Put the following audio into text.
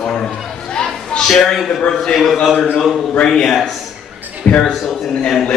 Sharing the birthday with other notable brainiacs, Paris Hilton and